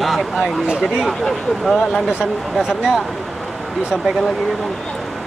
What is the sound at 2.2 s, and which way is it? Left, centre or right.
Speech, centre.